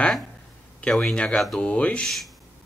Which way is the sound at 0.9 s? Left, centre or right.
Centre.